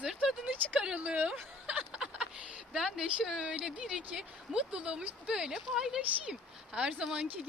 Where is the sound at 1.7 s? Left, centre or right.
Right.